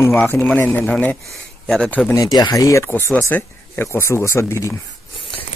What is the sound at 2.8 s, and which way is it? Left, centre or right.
Speech, left.